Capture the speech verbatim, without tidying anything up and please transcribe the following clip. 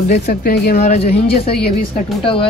देख सकते हैं कि हमारा जो हिंजेस है ये भी इसका टूटा हुआ है।